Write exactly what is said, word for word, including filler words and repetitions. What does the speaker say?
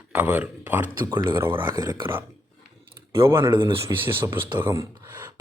அவர் பார்த்து கொள்ளுகிறவராக இருக்கிறார். யோவான் எழுதின சுவிசேஷ புஸ்தகம்.